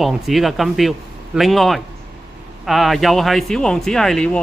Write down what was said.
王子嘅金錶。另外啊，又係小王子系列喎。